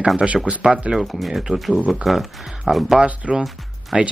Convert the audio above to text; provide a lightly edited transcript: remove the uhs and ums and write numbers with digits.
Cam așa cu spatele, oricum e totul, văd că albastru. Aici.